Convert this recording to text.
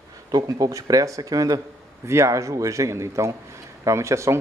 Tô com um pouco de pressa que eu ainda viajo hoje ainda, então realmente é só um